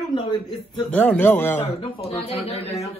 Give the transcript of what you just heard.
You know, it's just, They don't never answer. Them folks don't turn that down.